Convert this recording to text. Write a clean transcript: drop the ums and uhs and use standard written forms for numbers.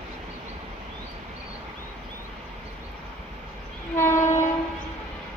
(no speech)